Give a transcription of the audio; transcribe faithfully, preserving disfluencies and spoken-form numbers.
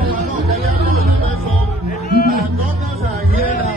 Our governors are here now.